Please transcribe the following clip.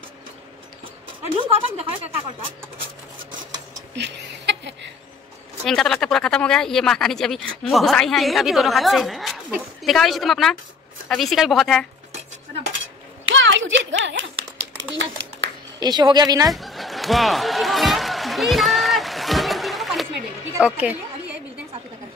इनका तो लगता है पूरा खत्म हो गया। ये महारानी जी अभी मुंह घुसाई हैं इनका भी दोनों हाथ से। दिखाओ इशू तुम अपना, अभी इसी का भी बहुत है। ईशु हो गया विनर। वाह। ओके। अभी ये मिलते हैं साथ।